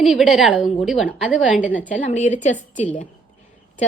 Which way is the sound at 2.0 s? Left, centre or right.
Left.